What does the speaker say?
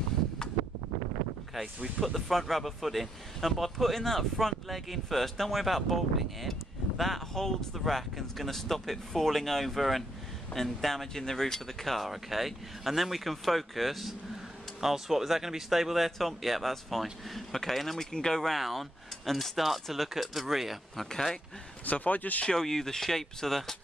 Okay, so we've put the front rubber foot in, and by putting that front leg in first, don't worry about bolting it, that holds the rack and is going to stop it falling over and damaging the roof of the car, okay? And then we can focus. I'll swap. Is that going to be stable there, Tom? Yeah, that's fine. Okay, and then we can go round and start to look at the rear, okay? So if I just show you the shapes of the